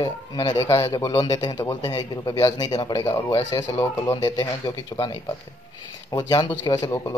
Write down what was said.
मैंने देखा है जब वो लोन देते हैं तो बोलते हैं एक भी रुपये ब्याज नहीं देना पड़ेगा, और वो ऐसे ऐसे लोगों को लोन देते हैं जो कि चुका नहीं पाते। वो जानबूझ के वैसे लोगों को।